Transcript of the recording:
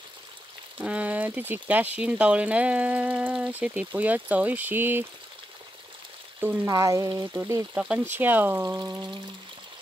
À thì chỉ cá xin tàu lên nữa sẽ thì bây giờ走一些，tu này tu đi cho con treo.